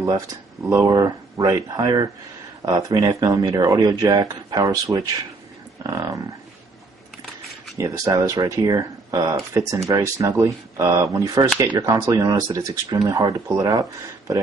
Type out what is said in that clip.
Left, lower, right, higher. 3.5mm audio jack, power switch. You have the stylus right here. Fits in very snugly. When you first get your console, you'll notice that it's extremely hard to pull it out, but